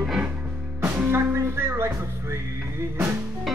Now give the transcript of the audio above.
I wish I could say like a sweet.